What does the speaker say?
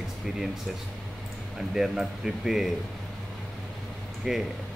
Experiences and they are not prepared. Okay.